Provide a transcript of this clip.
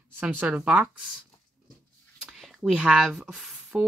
Some sort of box. We have 4.